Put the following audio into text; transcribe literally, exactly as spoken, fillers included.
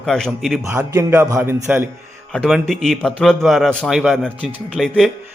అవకాశం ఇది భాగ్యంగా భావించాలి. అటువంటి ఈ పత్రుల ద్వారా స్వామివారిని అర్చించినట్లయితే.